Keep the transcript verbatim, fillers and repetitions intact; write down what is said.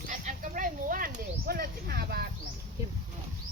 อันอันกำไรหมู่บ้านเด้คนละสิบห้าบาทน่ะ